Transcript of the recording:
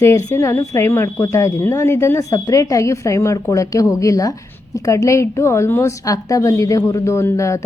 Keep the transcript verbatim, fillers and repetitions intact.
ಸೇರಿಸಿ ನಾನು ಫ್ರೈ ಮಾಡ್ಕೋತಾ ಇದ್ದೀನಿ. ನಾನು ಇದನ್ನು ಸಪ್ರೇಟಾಗಿ ಫ್ರೈ ಮಾಡ್ಕೊಳ್ಳೋಕ್ಕೆ ಹೋಗಿಲ್ಲ. ಕಡಲೆ ಹಿಟ್ಟು ಆಲ್ಮೋಸ್ಟ್ ಆಗ್ತಾ ಬಂದಿದೆ, ಹುರಿದು ಒಂದು.